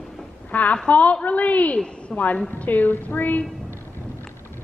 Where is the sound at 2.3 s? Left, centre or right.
Left.